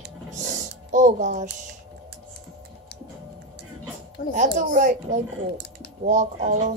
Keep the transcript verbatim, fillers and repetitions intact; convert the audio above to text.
Oh gosh. What is I have to this? right, like walk all over.